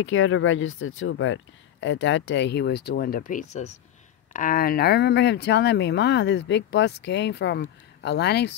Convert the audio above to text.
Care to register too, but at that day he was doing the pizzas. And I remember him telling me, Ma, this big bus came from Atlantic.